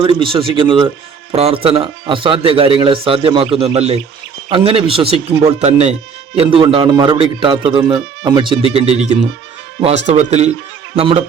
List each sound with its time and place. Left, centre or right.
0.0 s a man's voice: right